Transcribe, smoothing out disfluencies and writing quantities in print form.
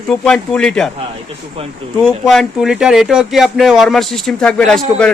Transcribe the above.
2.2 litre. হ্যাঁ, এটা 2.2। 2.2 litre. এটাও কি আপনার ওয়ার্মার সিস্টেম থাকবে রাইস কুকারের?